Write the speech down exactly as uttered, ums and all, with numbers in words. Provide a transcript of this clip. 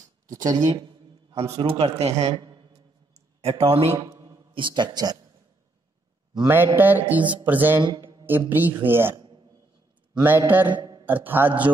तो चलिए हम शुरू करते हैं atomic structure. Matter is present everywhere. Matter अर्थात जो।